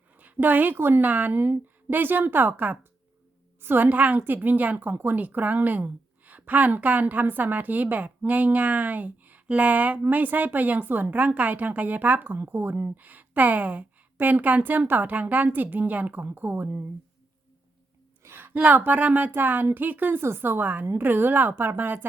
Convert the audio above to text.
โดยให้คุณนั้นได้เชื่อมต่อกับ สวนทางจิตวิญญาณของคุณอีกครั้งหนึ่ง ผ่านการทำสมาธิแบบง่ายๆ และไม่ใช่ไปยังส่วนร่างกายทางกายภาพของคุณ แต่เป็นการเชื่อมต่อทางด้านจิตวิญญาณของคุณ เหล่าปรมาจารย์ที่ขึ้นสู่สวรรค์หรือเหล่าปรมาจ